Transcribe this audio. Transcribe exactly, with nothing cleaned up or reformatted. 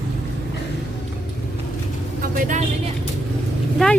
เอาไปได้ไหมเนี่ย ได้